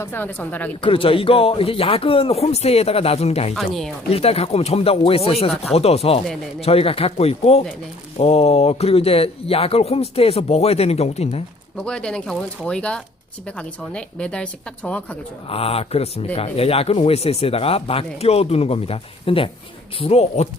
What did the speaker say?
학생한테 전달하기 때문에. 그렇죠. 이게 약은 홈스테이에다가 놔두는 게 아니죠. 아니에요. 일단 갖고 오면 전부 다 OSS에서 저희가 다. 걷어서 네네네. 저희가 갖고 있고, 네네. 그리고 이제 약을 홈스테이에서 먹어야 되는 경우도 있나요? 먹어야 되는 경우는 저희가 집에 가기 전에 매달씩 딱 정확하게 줘요. 아, 그렇습니까? 네네. 예, 약은 OSS에다가 맡겨두는 겁니다. 근데 주로